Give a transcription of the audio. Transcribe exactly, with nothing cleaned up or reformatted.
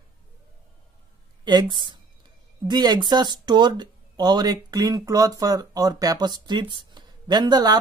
Eggs. The eggs are stored over a clean cloth for or paper strips. When the larva